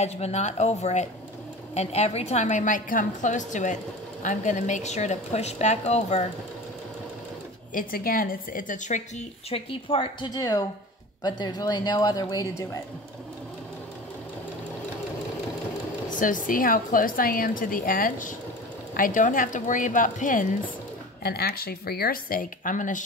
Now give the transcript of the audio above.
Edge, but not over it. And every time I might come close to it, I'm going to make sure to push back over. It's, again, it's a tricky, tricky part to do, but there's really no other way to do it. So see how close I am to the edge? I don't have to worry about pins. And actually, for your sake, I'm going to